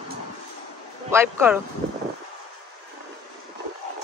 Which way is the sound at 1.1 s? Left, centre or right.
Centre.